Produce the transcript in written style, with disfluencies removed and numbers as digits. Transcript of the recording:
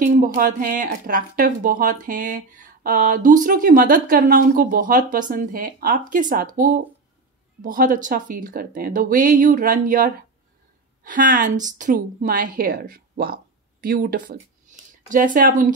बहुत हैं, अट्रैक्टिव बहुत हैं, दूसरों की मदद करना उनको बहुत पसंद है। आपके साथ वो बहुत अच्छा फील करते हैं। The way you run your hands through my hair, wow beautiful. जैसे आप उनकी